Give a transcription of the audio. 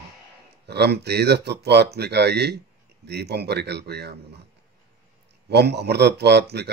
రం తేజస్తత్వాత్మికాయై దీపం పరికల్పయామి నమః. వం అమృతత్వాత్మిక.